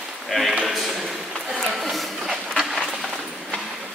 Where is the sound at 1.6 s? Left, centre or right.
Centre.